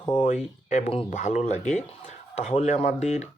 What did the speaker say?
হয় এবং ভালো লাগে, তাহলে আমাদের